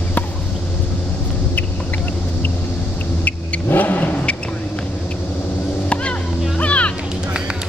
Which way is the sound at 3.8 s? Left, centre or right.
Left.